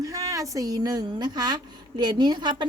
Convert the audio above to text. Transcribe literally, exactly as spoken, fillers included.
ห้าสี่หนึ่งนะคะ เหรียญนี้นะคะ